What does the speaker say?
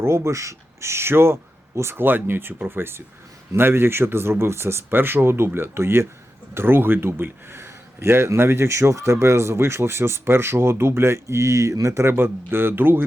Робиш, що ускладнює цю професію. Навіть якщо ти зробив це з першого дубля, то є другий дубль. Навіть якщо в тебе вийшло все з першого дубля і не треба другий.